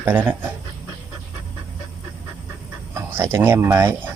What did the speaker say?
ไปแล้วนะ ใส่จะแง้มไม้